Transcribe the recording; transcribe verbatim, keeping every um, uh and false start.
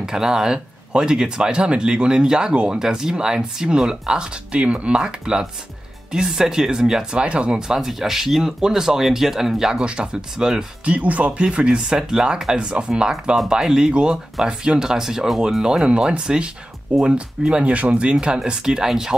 Kanal. Heute geht's weiter mit Lego Ninjago und der sieben eins sieben null acht, dem Marktplatz. Dieses Set hier ist im Jahr zweitausendzwanzig erschienen und ist orientiert an Ninjago Staffel zwölf. Die U V P für dieses Set lag, als es auf dem Markt war, bei Lego bei vierunddreißig Euro neunundneunzig und wie man hier schon sehen kann, es geht eigentlich